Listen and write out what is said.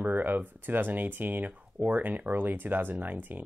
Of 2018 or in early 2019.